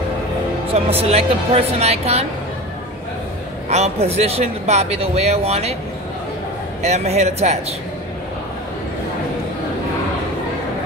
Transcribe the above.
So I'm gonna select the person icon. I'm gonna position the Bobby the way I want it, and I'm gonna hit attach.